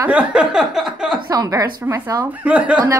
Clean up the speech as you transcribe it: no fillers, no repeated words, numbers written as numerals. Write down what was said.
I'm so embarrassed for myself. I'll never.